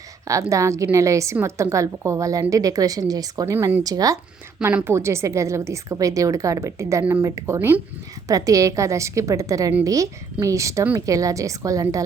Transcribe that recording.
గిన్నెలో వేసి మొత్తం కలుపుకోవాలండి. డెకరేషన్ చేసుకొని మంచిగా మనం పూజ చేసే గదిలోకి తీసుకుపోయి దేవుడి కాడ పెట్టి దండం పెట్టుకొని ప్రతి ఏకాదశికి పెడతారండి. మీ ఇష్టం, మీకు ఎలా చేసుకోవాలంటే.